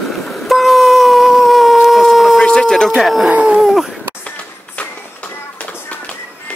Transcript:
360, I don't care.